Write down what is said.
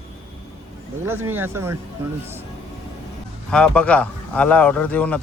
बघलाच मी असं माणूस. हा बघा, आला ऑर्डर देऊन. आता.